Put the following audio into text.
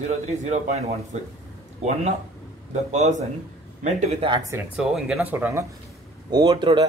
03 0.15 one of the person met with accident. So இங்கே என்ன சொல்கிறாங்க, ஒவ்வொருத்தரோட